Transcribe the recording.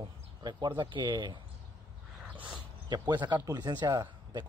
Recuerda que puedes sacar tu licencia de